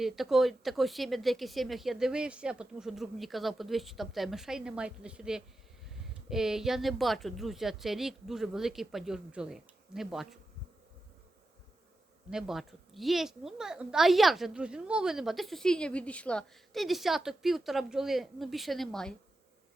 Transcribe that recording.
Такого сім'я, деяких сім'ях я дивився, тому що друг мені казав, подивись, чи там те мишей немає туди-сюди. Я не бачу, друзі, цей рік дуже великий падёж бджоли. Не бачу. Не бачу. Є, ну, а як же, друзі, мови нема. Десь осіння відійшла, та й десяток, півтора бджоли, ну більше немає.